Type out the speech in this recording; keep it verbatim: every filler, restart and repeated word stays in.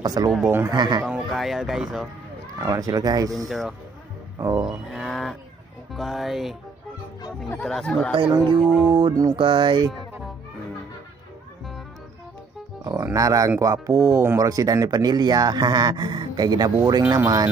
Pasalubong. Pangukaya guys oh. Awan sila guys. Adventure oh. Oh. Ah, ukay. Mintras Ukay lang yun, ukay. Hmm. Oh, narang gwapo, murag si Daniel Panilla. Kay ginaburing naman.